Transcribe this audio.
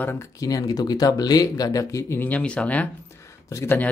Kekinian gitu. Kita beli nggak ada ininya misalnya, terus kita nyari.